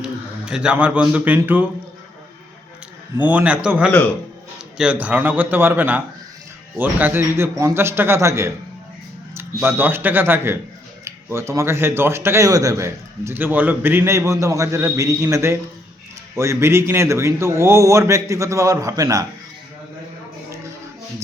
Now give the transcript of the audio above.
এই যে আমার বন্ধু পিন্টু, মন এত ভালো কেউ ধারণা করতে পারবে না। ওর কাছে যদি 50 টাকা থাকে বা 10 টাকা থাকে, ও তোমাকে সেই 10 টাকাই ও দেবে। যদি বলো বিড়ি নেই বন্ধু, আমার কাছে একটা বিড়ি কিনে দে, ওই বিড়ি কিনে দেবে। কিন্তু ও ওর ব্যক্তিগত ব্যাপার ভাবে না।